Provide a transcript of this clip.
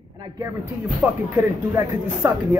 And I guarantee you fucking couldn't do that because you suck and you're